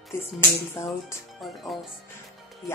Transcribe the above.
these nails out or off. Yeah.